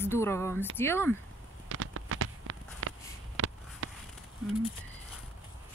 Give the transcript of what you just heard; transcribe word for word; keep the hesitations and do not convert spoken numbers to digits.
Здорово он сделан. Вот.